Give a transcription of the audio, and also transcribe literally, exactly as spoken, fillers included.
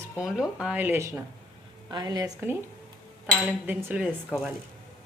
స్పూన్లు ఆయిల్ వేసిన. ఆయిల్ వేసుకుని తాలింపు దినుసులు వేసుకోవాలి.